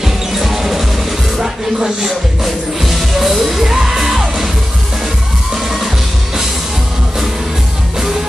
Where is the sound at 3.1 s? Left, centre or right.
Centre.